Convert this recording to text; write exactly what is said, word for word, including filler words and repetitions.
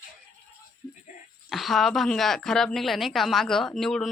हा भंगा खराब निघाला नाही का मागं निवडून.